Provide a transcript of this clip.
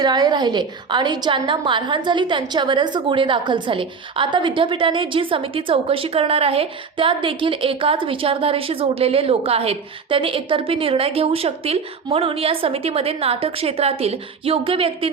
निराळे राहिले आणि ज्यांना मारहाण झाली त्यांच्यावरच गुन्हे दाखल झाले. आता विद्यापीठाने जी समिती चौकशी करणार आहे त्यात देखील एकाच विचारधारेशी जोडलेले लोक आहेत. त्यांनी एकतर्फी निर्णय घेऊ शकतील, म्हणून या समितीमध्ये नाटक क्षेत्रातील योग्य व्यक्ती.